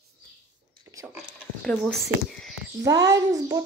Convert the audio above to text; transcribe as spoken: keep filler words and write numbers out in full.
Aqui, ó, pra você. Vários botões.